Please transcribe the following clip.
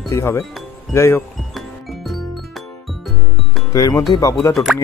হবে। যাই হোক, তো এর মধ্যেই বাবুদা টোটো নিয়ে।